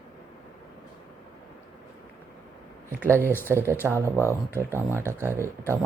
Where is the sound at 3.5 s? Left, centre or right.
Centre.